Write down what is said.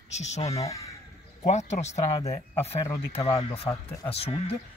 Ci sono quattro strade a ferro di cavallo fatte a sud.